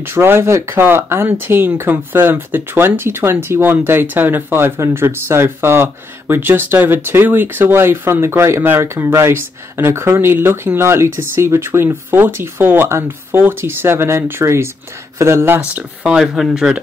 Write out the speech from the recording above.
Driver, car and team confirmed for the 2021 Daytona 500 so far. We're just over 2 weeks away from the Great American Race and are currently looking likely to see between 44 and 47 entries for the last 500.